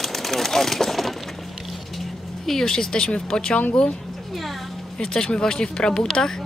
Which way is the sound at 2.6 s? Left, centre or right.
Left.